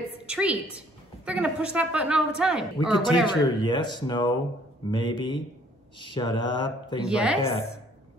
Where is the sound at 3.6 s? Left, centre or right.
Centre.